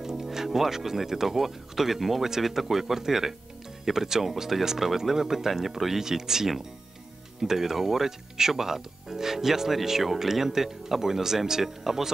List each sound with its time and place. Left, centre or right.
0.0 s music: centre
0.5 s speech: centre